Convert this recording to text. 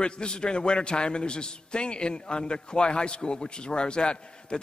This is during the wintertime, and there's this thing on the Kauai High School, which is where I was at, that